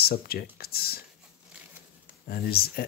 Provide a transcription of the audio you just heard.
Subjects, and is